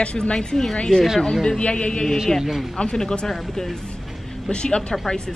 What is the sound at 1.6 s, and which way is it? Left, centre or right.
Speech, left.